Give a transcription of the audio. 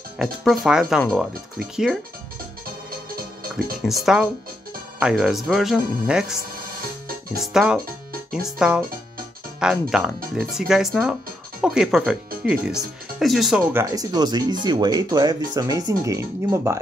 At profile downloaded, click here, click install, iOS version, next, install, install, and done. Let's see guys now. Okay, perfect, here it is. As you saw guys, it was an easy way to have this amazing game in your mobile.